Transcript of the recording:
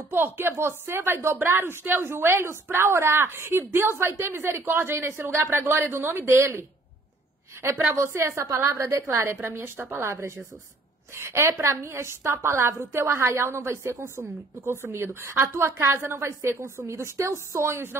Porque você vai dobrar os teus joelhos para orar. E Deus vai ter misericórdia aí nesse lugar para a glória do nome dele. É para você essa palavra, declara. É para mim esta palavra, Jesus. É para mim esta palavra. O teu arraial não vai ser consumido. A tua casa não vai ser consumida. Os teus sonhos não